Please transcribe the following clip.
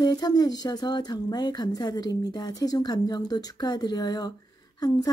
참여해주셔서 정말 감사드립니다. 체중 감량도 축하드려요. 항상.